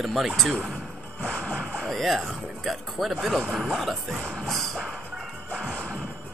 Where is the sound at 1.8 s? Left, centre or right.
Centre.